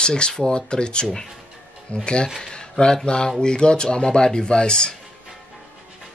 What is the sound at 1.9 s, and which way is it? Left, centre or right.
Speech, left.